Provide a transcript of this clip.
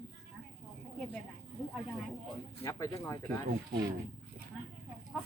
เขียนแบบไหนหรือเอายังไง ยับไปจักหน่อยก็ได้ เขตองค์ปู่